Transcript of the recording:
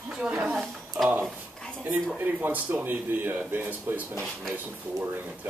Do you want to go ahead? Anyone still need the advanced placement information for ordering a